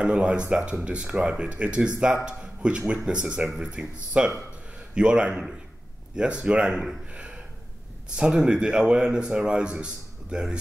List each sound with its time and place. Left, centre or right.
0.0 s a man's voice: centre
7.1 s a sound: right
8.2 s speech: centre